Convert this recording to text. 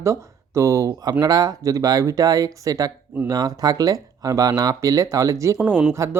তো আপনারা যদি বায়োভিটা এক্স এটা না থাকলে বা না পেলে তাহলে যে কোনো অনুখাদ্য।